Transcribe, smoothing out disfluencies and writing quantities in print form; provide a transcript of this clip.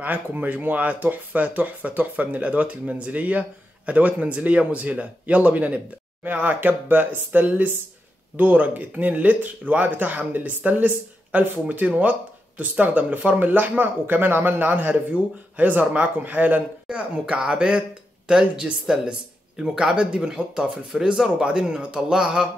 معاكم مجموعة تحفة تحفة تحفة من الأدوات المنزلية، أدوات منزلية مذهلة. يلا بينا نبدأ. جماعة كبة استانلس دورج 2 لتر، الوعاء بتاعها من الاستانلس 1200 واط، تستخدم لفرم اللحمة، وكمان عملنا عنها review هيظهر معاكم حالا. مكعبات تلج ستانلس، المكعبات دي بنحطها في الفريزر وبعدين نطلعها.